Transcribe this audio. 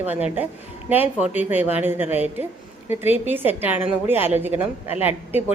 വന്നിട്ട് 945 ആണ് ഇതിന്റെ റേറ്റ്. 3 പീസ് സെറ്റാണെന്നും കൂടി ആലോചിക്കണം. നല്ല അടിപൊളി.